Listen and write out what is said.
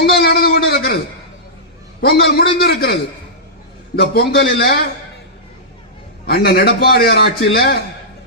பொங்கல் நடந்து கொண்டிருக்கிறது. பொங்கல் முடிந்திருக்கிறது. இந்த பொங்கலில அண்ணன் எடப்பாடியார் ஆட்சியில